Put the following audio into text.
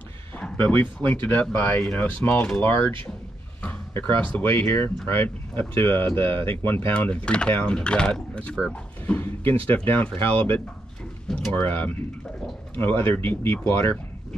But we've linked it up by, you know, small to large across the way here, right? Up to the, I think 1 pound and 3 pound I've got. That's for getting stuff down for halibut or other deep, deep water.